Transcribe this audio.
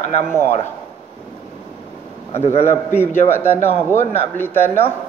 Nama dah. Tu kalau pi pejabat tanah pun nak beli tanah.